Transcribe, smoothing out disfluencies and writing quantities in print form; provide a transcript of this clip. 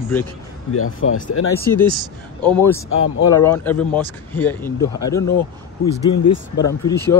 Break their fast. And I see this almost all around every mosque here in Doha. I don't know who is doing this, but I'm pretty sure.